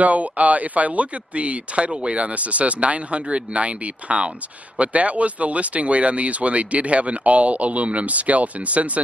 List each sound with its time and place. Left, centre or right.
0.0 s speech: right